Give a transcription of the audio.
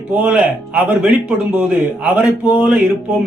போல அவர் வெளிப்படும் போது அவரை போல இருப்போம்.